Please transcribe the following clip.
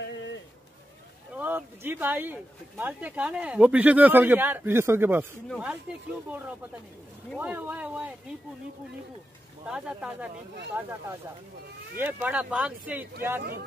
ओ जी भाई, माल्टे खाने हैं? वो पीछे से सर के, पीछे सर के पास। माल्टे क्यों बोल रहा हूँ पता नहीं। ओए ओए ओए, नींबू नींबू नींबू, ताजा ताजा नींबू, ताजा ताजा। ये बड़ा बाग से ही तैयार नींबू।